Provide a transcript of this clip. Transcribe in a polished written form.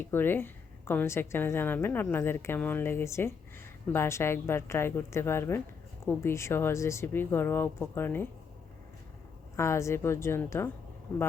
করে কমেন্ট সেকশানে জানাবেন আপনাদের কেমন লেগেছে। বাসায় একবার ট্রাই করতে পারবেন, খুবই সহজ রেসিপি ঘরোয়া উপকরণে। আজ এ পর্যন্ত।